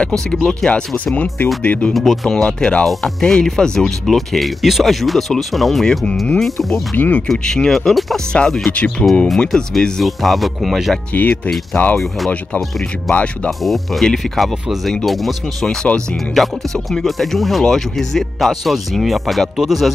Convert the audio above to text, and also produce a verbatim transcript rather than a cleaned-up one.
Conseguir bloquear se você manter o dedo no botão lateral até ele fazer o desbloqueio. Isso ajuda a solucionar um erro muito bobinho que eu tinha ano passado, e tipo, muitas vezes eu tava com uma jaqueta e tal, e o relógio tava por debaixo da roupa, e ele ficava fazendo algumas funções sozinho. Já aconteceu comigo até de um relógio resetar sozinho e apagar todas as